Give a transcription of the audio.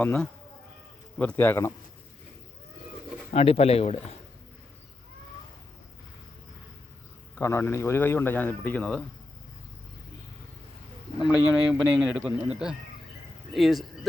ഒന്ന് വൃത്തിയാക്കണം. അടിപ്പലയോട് കാണാൻ എനിക്ക് ഒരു കൈ കൊണ്ടാണ് ഞാനിത് പിടിക്കുന്നത്. നമ്മളിങ്ങനെ പിന്നെ ഇങ്ങനെ എടുക്കുന്നു. എന്നിട്ട് ഈ ഇത്.